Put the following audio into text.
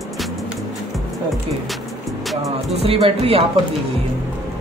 Okay, दूसरी battery यहाँ पर दी गई है।